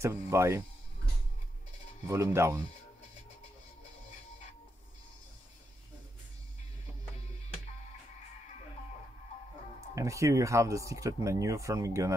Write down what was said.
Except by volume down. And here you have the secret menu from Migona